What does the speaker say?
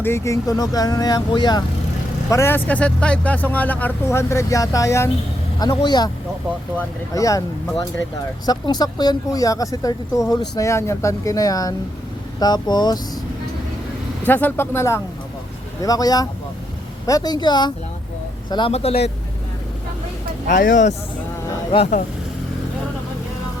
Magiging tunog ano na yan, kuya. Parehas cassette type, kaso nga lang R200 yata yan. Ano, kuya? Opo, 200. Ayan. 200R. Saktong-sakto yan, kuya, kasi 32 holes na yan, yung tanke na yan. Tapos, isasalpak na lang. Opo. Di ba, kuya? Opo. Kuya, thank you ah. Salamat po. Salamat ulit. Ayos. Wow.